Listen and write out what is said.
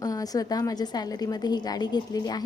स्वतः माझ्या सॅलरीमध्ये ही गाडी घेतलेली आहे.